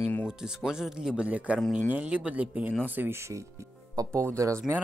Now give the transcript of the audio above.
Они могут использовать либо для кормления, либо для переноса вещей. По поводу размера.